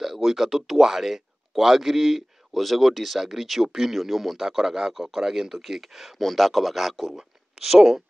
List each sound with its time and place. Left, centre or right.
0.0 s a man's voice: centre
3.6 s a man's voice: centre
3.9 s a man's voice: centre
6.2 s speech: centre
7.2 s speech: centre